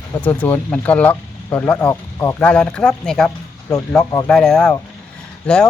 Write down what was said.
พอ00มันก็ล็อกปลดล็อกออกได้แล้วนะครับนี่ครับปลดล็อกออกได้แล้ว แล้ว